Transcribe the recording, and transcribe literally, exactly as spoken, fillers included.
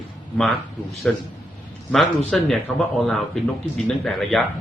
มาร์คลูเซน มาร์คลูเซนเนี่ยคำว่า all round คือนกที่บินตั้งแต่ระยะ